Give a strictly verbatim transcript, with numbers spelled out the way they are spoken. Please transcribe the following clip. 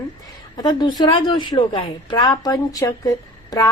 आता दुसरा जो श्लोक आहे, प्रापंचक.